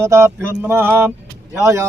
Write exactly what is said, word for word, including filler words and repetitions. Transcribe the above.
దేవతాభ్యో నమః. ధ్యాయ.